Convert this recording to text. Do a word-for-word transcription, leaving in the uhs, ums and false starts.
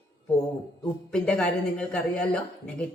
പോകും. ഉപ്പിന്റെ കാര്യം നിങ്ങൾക്കറിയാലോ, നെഗറ്റീവ്.